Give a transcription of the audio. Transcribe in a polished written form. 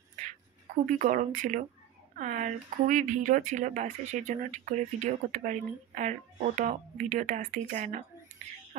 খুবই গরম ছিল আর খুবই ভিড়ও ছিল বাসে, সেই জন্য ঠিক করে ভিডিও করতে পারিনি। আর ও তো ভিডিওতে আসতেই চায় না।